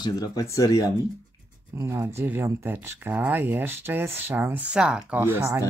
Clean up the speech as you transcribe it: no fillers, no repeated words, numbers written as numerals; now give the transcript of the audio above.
Nie drapać seriami. No, dziewiąteczka. Jeszcze jest szansa, kochani.